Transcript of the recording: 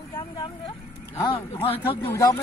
हाँ, वहाँ थक।